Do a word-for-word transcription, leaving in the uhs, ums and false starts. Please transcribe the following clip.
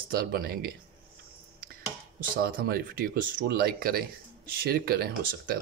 बनेंगे। साथ हमारी वीडियो को ज़रूर लाइक करें, शेयर करें, हो सकता है।